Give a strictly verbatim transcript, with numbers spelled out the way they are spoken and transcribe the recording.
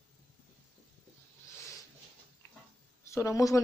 So, da muss man